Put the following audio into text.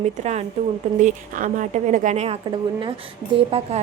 మిత్ర అంటూ ఉంటుంది. ఆ మాట వినగానే అక్కడ ఉన్న దీప.